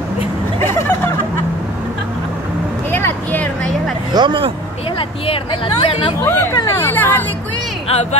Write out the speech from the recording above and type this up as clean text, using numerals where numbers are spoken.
Ella es la tierna, ella es la tierna. ¿Cómo? Ella es la tierna, la tierna. Búscala. Ella es la Harley Quinn.